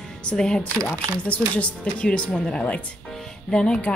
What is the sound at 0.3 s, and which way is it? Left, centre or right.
Speech, centre.